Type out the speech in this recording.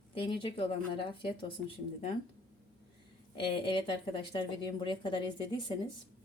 Deneyecek olanlara afiyet olsun şimdiden. Evet arkadaşlar, videomu buraya kadar izlediyseniz.